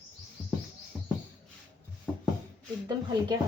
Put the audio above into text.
एकदम हलक्या.